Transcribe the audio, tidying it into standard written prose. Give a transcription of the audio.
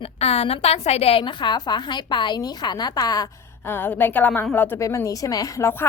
น้ำตาลทรายแดงนะคะ ฟ้าให้ไปนี่ค่ะหน้าตา ในกระมังเราจะเป็นแบบนี้ใช่ไหมเราคว่